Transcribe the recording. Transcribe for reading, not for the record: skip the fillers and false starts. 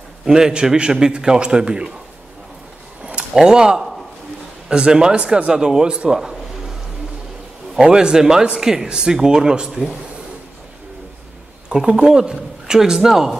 Neće više biti kao što je bilo. Ova zemaljska zadovoljstva, ove zemaljske sigurnosti, koliko god čovjek znao.